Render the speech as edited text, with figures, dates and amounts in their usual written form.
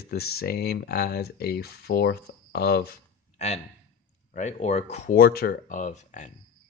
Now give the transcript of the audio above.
The same as a fourth of n, right? Or a quarter of n.